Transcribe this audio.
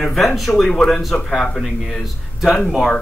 Eventually, what ends up happening is Denmark.